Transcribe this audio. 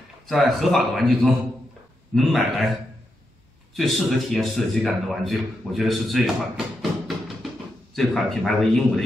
在合法的玩具中，能买来最适合体验射击感的玩具，我觉得是这一款。这款品牌为鹦鹉的。